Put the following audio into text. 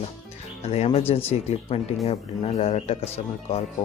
அந்த எமர்ஜென்சியை கிளிக் பண்ணிட்டீங்க அப்படின்னா டேரெக்டாக கஸ்டமர் கால் போகும்.